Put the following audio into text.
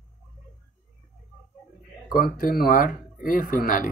Continuar y finalizar.